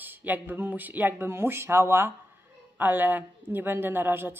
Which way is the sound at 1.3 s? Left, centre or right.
Right.